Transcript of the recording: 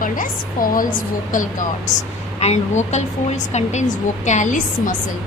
Called as false vocal cords. And vocal folds contains vocalis muscle.